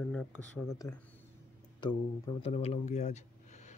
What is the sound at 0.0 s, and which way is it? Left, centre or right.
Speech, centre.